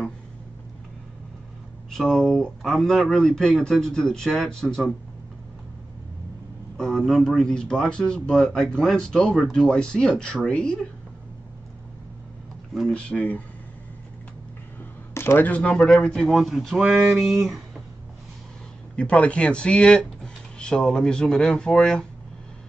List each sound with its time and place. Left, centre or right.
1.9 s speech: centre
6.8 s a man's voice: centre
12.9 s a man's voice: centre
15.1 s speech: left; by 17.6 s centre
18.9 s a man's voice: centre